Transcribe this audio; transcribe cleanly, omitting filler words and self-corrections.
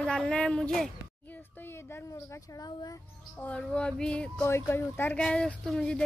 डालना है मुझे। दोस्तों ये इधर मुर्गा चढ़ा हुआ है और वो अभी कोई कोई उतर गया है दोस्तों मुझे।